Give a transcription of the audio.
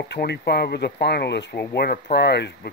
25 of the finalists will win a prize.